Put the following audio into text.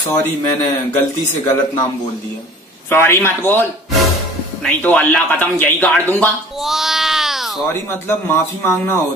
Sorry, मैंने गलती से गलत नाम बोल दिया। सॉरी मत बोल, नहीं तो अल्लाह कसम यही गाड़ दूंगा। सॉरी मतलब माफी मांगना हो।